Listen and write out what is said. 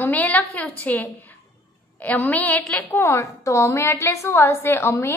અમે લખ્યું છે. અમે એટલે કોણ? તો અમે એટલે શું આવશે? અમે.